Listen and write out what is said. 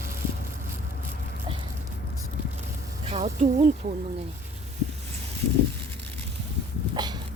ขาวจูนพูนมึงไงนี่